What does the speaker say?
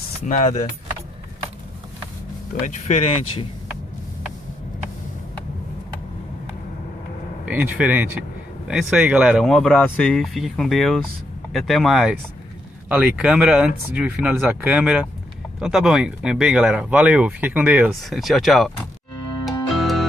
Nada. Então é diferente. Bem diferente. Então é isso aí, galera. Um abraço aí, fique com Deus e até mais. Olha aí, câmera, antes de finalizar a câmera. Então tá bom, bem, galera. Valeu, fique com Deus. Tchau, tchau.